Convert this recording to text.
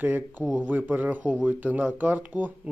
Яку ви перераховуєте на картку.